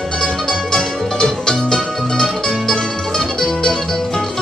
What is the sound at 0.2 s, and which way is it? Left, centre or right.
Music, left.